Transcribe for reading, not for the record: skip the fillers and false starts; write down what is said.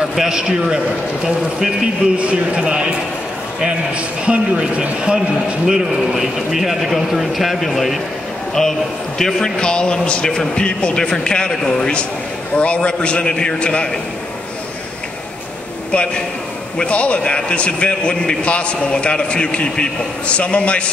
Our best year ever, with over 50 booths here tonight and hundreds and hundreds, literally, that we had to go through and tabulate of different columns, different people, different categories are all represented here tonight. But with all of that, this event wouldn't be possible without a few key people. Some of my